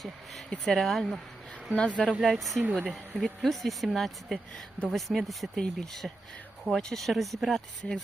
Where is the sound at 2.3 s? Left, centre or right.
Centre.